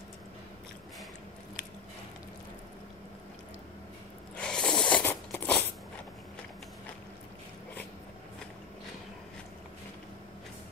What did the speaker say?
(no speech)